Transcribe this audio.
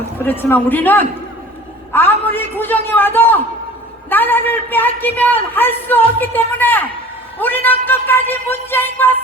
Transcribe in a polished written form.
그렇지만 우리는 아무리 구정이 와도 나라를 빼앗기면 할 수 없기 때문에 우리는 끝까지 문재인과.